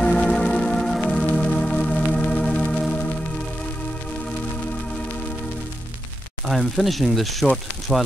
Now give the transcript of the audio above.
I am finishing this short